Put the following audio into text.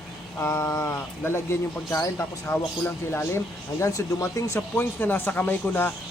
lalagyan yung pagkain, tapos hawak ko lang sa ilalim hanggang sa dumating sa point na nasa kamay ko na.